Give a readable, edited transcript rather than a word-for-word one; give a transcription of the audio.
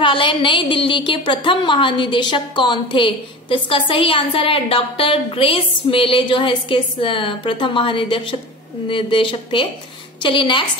नई दिल्ली के प्रथम महानिदेशक कौन थे? तो इसका सही आंसर है डॉक्टर ग्रेस मेले जो है इसके प्रथम महानिदेशक थे। चलिए नेक्स्ट।